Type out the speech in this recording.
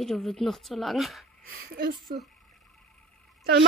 Video wird noch zu lang. Ist so. Dann.